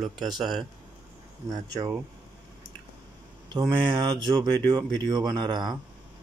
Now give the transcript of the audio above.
लोग कैसा है? मैं अच्छा हूँ। तो मैं आज जो वीडियो बना रहा।